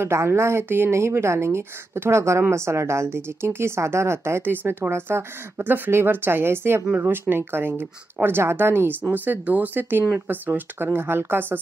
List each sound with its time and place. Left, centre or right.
0.0 s a woman's voice: right
4.4 s a woman's voice: right